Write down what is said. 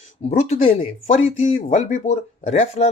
મૃતદેહને ફરીથી વલભીપુર રેફરલ.